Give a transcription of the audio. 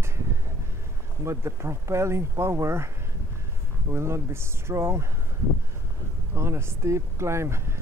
But the propelling power will not be strong on a steep climb.